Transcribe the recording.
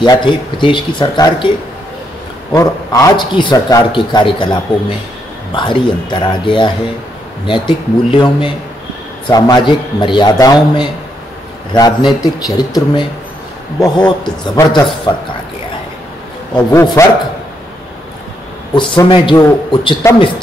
थे प्रदेश की सरकार के और आज की सरकार के कार्यकलापों में भारी अंतर आ गया है। नैतिक मूल्यों में, सामाजिक मर्यादाओं में, राजनीतिक चरित्र में बहुत ज़बरदस्त फ़र्क आ गया है। और वो फ़र्क उस समय जो उच्चतम।